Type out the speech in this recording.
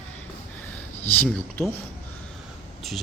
26도?